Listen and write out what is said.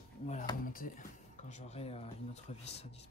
On va la remonter quand j'aurai une autre vis à disposition.